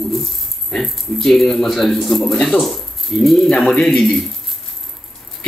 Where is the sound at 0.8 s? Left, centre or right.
Centre.